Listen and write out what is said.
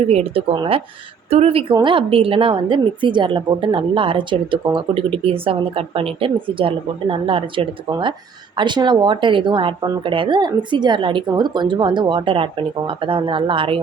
எடுத்துக்கோங்க, துருவிக்கோங்க. அப்படி இல்லைனா வந்து மிக்ஸி ஜாரில் போட்டு நல்லா அரைச்சி எடுத்துக்கோங்க. குட்டி குட்டி பீசஸாக வந்து கட் பண்ணிவிட்டு மிக்ஸி ஜாரில் போட்டு நல்லா அரைச்சி எடுத்துக்கோங்க. அடிஷ்னலாக வாட்டர் எதுவும் ஆட் பண்ணணும் கிடையாது. மிக்ஸி ஜாரில் அடிக்கும் போது கொஞ்சமாக வந்து வாட்டர் ஆட் பண்ணிக்கோங்க. அப்போ தான் வந்து நல்லா அரையும்.